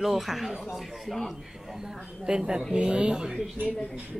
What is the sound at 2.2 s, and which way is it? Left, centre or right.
Speech, centre.